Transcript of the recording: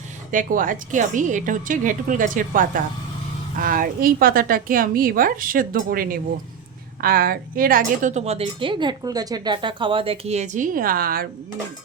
দেখো আজকে আমি এটা হচ্ছে ঘেটুকুল গাছের পাতা, আর এই পাতাটাকে আমি এবার সেদ্ধ করে নেব। আর এর আগে তো তোমাদেরকে ঘেটকুল গাছের ডাঁটা খাওয়া দেখিয়েছি, আর